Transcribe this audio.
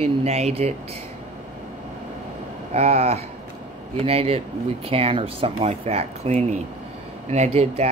United We Can or something like that, cleaning. And I did that.